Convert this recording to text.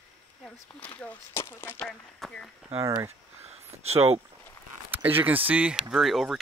I have a spooky ghost with my friend here. All right. So, as you can see, very